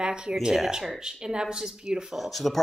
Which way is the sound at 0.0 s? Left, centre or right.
Right.